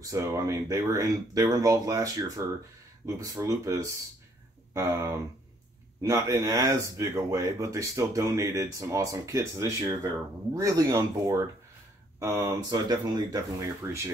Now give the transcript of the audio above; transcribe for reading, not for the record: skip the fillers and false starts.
So, I mean, they were involved last year for Lupus for Lupus. Not in as big a way, but they still donated some awesome kits. This year, they're really on board. So I definitely, definitely appreciate.